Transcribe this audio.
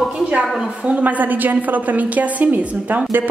Pouquinho de água no fundo, mas a Lidiane falou pra mim que é assim mesmo. Então, depois